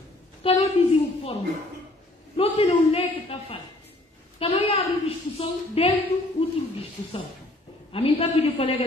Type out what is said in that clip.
Ka no disinforma. No tene un lei ku ta fala. Ka no yabri diskuson dentru utru diskuson. Ami N ta pidi kolega.